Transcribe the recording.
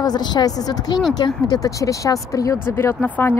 Возвращаюсь из ветклиники. Где-то через час приют заберет Нафаню.